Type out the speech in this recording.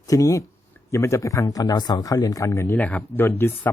ทีนี้เดี๋ยวมันจะไปพังตอนดาวเสาร์เข้าเรือนการเงินนี่แหละครับโดนยึดทรัพย์